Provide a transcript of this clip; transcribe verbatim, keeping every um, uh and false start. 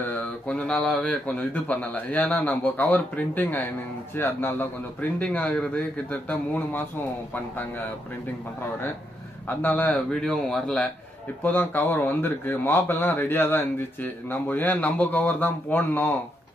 கொஞ்ச நாளாகவே கொஞ்சம் இது பண்ணலை. ஏன்னா நம்ம கவர் பிரிண்டிங் ஆயிருந்துச்சு, அதனால தான் கொஞ்சம் பிரிண்டிங் ஆகுறது கிட்டத்தட்ட மூணு மாதம் பண்ணிட்டாங்க பிரிண்டிங் பண்ணுறவர். அதனால வீடியோவும் வரல. இப்போதான் கவர் வந்திருக்கு. மாப்பெல்லாம் ரெடியாக தான் இருந்துச்சு. நம்ம ஏன் நம்ம கவர் தான் போடணும்.